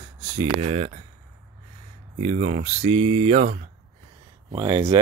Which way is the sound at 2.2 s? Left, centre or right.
Right.